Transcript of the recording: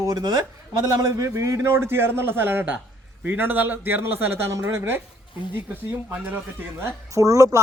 പോരുന്നത്. മാത്രമല്ല നമ്മൾ വീടിനോട് ചേർന്നുള്ള സ്ഥലമാണ് കേട്ടോ. വീടിനോട് നല്ല ചേർന്നുള്ള സ്ഥലത്താണ് നമ്മളിവിടെ ഇഞ്ചി കൃഷിയും മഞ്ഞളും ഒക്കെ ചെയ്യുന്നത്. ഫുള്ള്.